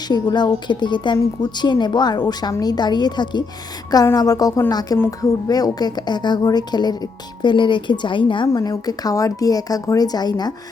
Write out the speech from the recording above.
সেগুলো ও খেতে খেতে আমি গুছিয়ে নেব। আর ওর সামনেই দাঁড়িয়ে থাকি, কারণ আবার কখন নাকে মুখে উঠবে। ওকে একা ঘরে ফেলে রেখে যাই না, মানে ওকে খাবার দিয়ে একা ঘরে যাই না।